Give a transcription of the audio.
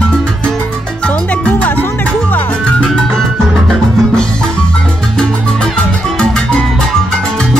Son de Cuba, son de Cuba.